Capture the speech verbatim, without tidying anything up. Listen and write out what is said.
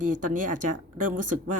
ดี ตอนนี้อาจจะเริ่มรู้สึกว่า